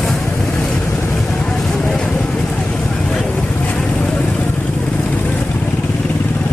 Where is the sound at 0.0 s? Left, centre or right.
Centre.